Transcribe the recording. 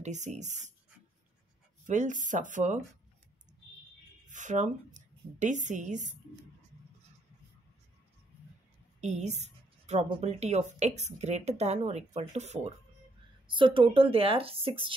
Disease, will suffer from disease is probability of x greater than or equal to 4. So total there are 6.